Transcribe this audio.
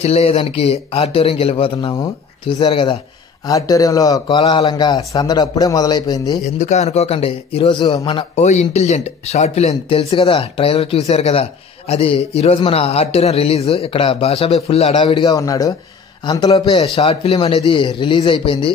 Chill అయ్యేదానికి ఆడిటోరియంకి వెళ్ళిపోతున్నాము. చూశారు కదా, ఆడిటోరియంలో కోలాహలంగా సందడి అప్పుడే మొదలైపోయింది. ఎందుకు అనుకోకండి, ఈరోజు మన ఓ intelligent short film తెలుసు కదా, ట్రైలర్ చూశారు కదా, అది ఈరోజు మన ఆడిటోరియం రిలీజ్. ఇక్కడ బాషాబాయ్ ఫుల్ హడావిడిగా ఉన్నాడు. అంతలోపే షార్ట్ ఫిలిం అనేది రిలీజ్ అయిపోయింది.